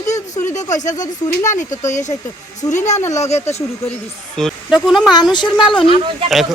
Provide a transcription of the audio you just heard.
চুরি দিয়ে কইছে যদি চুরি না নিত তো এসে তো চুরি না আনার লগে তো শুরু করে দিস. এটা কোনো মানুষের মেলনি।